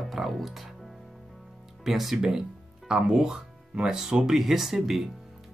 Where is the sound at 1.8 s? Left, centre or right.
Centre.